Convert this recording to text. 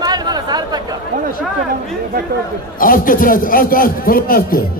Mana shu yerda. Afga turadi, afga, afga, qo'lini afga.